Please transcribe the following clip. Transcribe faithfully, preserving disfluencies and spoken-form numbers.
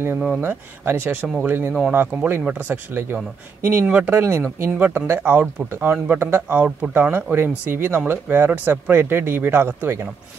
നിന്ന് വന്ന് അതിനുശേഷം മുകളിൽ നിന്ന് ഓണാക്കുമ്പോൾ ഇൻവെർട്ടർ സെക്ഷനിലേക്ക് വന്നു. ഇനി ഇൻവെർട്ടറിൽ നിന്നും ഇൻവെർട്ടറിന്റെ ഔട്ട്പുട്ട്, ഇൻവെർട്ടറിന്റെ ഔട്ട്പുട്ടാണ് ഒരു M C B നമ്മൾ വേറൊരു സെപ്പറേറ്റ് ഡി ബിയുടെ അകത്ത് വെക്കണം.